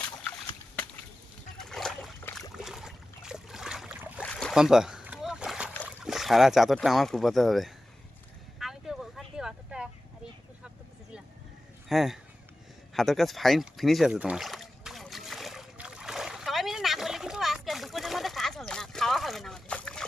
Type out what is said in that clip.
পম্পা, সারা চাদরটা আমার কুপাতে হবে। আমি তো ওখান দিয়ে অতটা আর এইটুকু সব তো খুঁজে দিলাম। হ্যাঁ, হাতের কাজ ফাইন ফিনিশ আছে তোমার। সবাই মিলে না করলে কিন্তু আজকে দুপুরের মধ্যে কাজ হবে না, খাওয়া হবে না আমাদের।